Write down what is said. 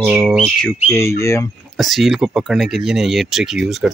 क्योंकि ये हम असील को पकड़ने के लिए ना ये ट्रिक यूज़ करते।